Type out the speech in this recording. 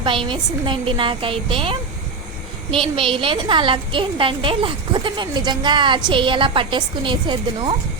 భయం వేసిందండి నాకైతే. నేను వేయలేదు, నా లక్ ఏంటంటే, లేకపోతే నేను నిజంగా చెయ్యి అలా పట్టేసుకుని వేసేద్దును.